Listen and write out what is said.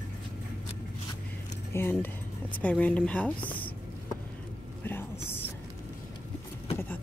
And it's by Random House. What else? I thought